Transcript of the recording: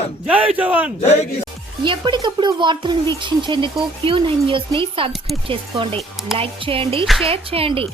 జై జవాన్. ఎప్పటికప్పుడు వార్తలను వీక్షించేందుకు Q9 news ని సబ్స్క్రైబ్ చేసుకోండి, లైక్ చేయండి, షేర్ చేయండి.